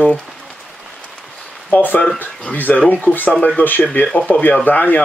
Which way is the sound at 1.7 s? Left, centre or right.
Left.